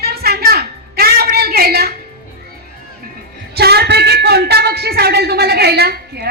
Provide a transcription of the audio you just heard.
तर सांगा, काय आवडेल घ्यायला? चार पैकी कोणता बक्षीस आवडेल तुम्हाला घ्यायला?